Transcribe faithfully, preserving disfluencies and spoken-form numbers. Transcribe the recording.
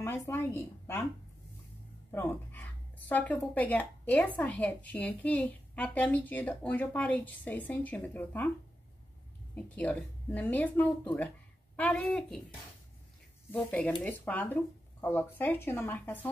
Mais larguinho, tá? Pronto. Só que eu vou pegar essa retinha aqui até a medida onde eu parei de seis centímetros, tá? Aqui, olha, na mesma altura. Parei aqui. Vou pegar meu esquadro, coloco certinho na marcação.